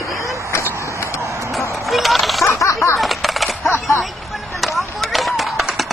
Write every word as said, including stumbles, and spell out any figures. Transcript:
Dude. Seeing all the shit because I'm fucking making fun of the longboarder.